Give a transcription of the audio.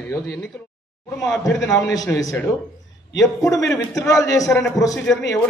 ఈరోజు ఎన్నికలు ఇప్పుడు మా అభ్యర్థి నామినేషన్ వేశాడు. ఎప్పుడు మీరు విత్డ్రాల్ చేశారనే ప్రొసీజర్ని ఎవరు